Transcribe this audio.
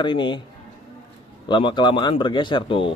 Ini lama-kelamaan bergeser tuh.